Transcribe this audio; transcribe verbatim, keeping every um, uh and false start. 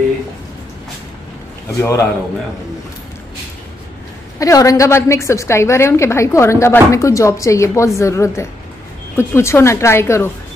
अभी और आ रहा हूँ मैं. अरे, औरंगाबाद में एक सब्सक्राइबर है, उनके भाई को औरंगाबाद में कोई जॉब चाहिए, बहुत जरूरत है. कुछ पूछो ना, ट्राई करो.